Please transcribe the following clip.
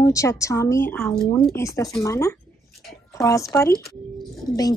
Mucha Tommy aún esta semana. Crossbody.